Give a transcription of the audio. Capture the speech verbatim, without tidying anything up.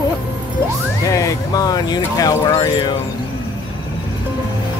Okay, come on, Unicow, where are you?